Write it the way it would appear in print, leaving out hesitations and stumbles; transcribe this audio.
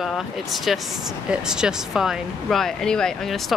It's just fine. Right, anyway, I'm going to stop.